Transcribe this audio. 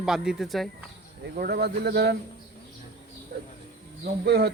বাদ দিতে চাই? এই গরুটা বাদ দিলে ধরেন 90।